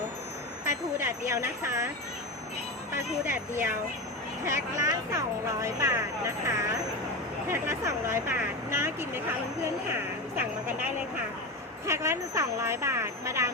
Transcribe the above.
ปลาทูแดดเดียวนะคะ ปลาทูแดดเดียว แพ็คละ 200 บาทนะคะ แพ็คละ 200 บาท น่ากินไหมคะเพื่อนๆค่ะ สั่งมากันได้เลยค่ะ แพ็คละ 200 บาท มาดาม